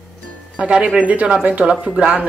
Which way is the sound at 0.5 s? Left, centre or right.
Right.